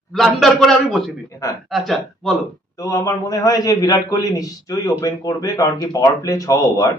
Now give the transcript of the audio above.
Blunder করে আমি বসিনি। হ্যাঁ। আচ্ছা বলো। তো আমার মনে হয় যে বিরাট কোহলি নিশ্চয়ই ওপেন করবে, কারণ কি power play 6 over.